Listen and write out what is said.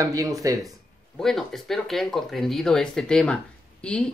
Bien ustedes. Bueno, espero que hayan comprendido este tema y